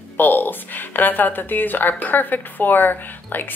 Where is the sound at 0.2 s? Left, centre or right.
Left.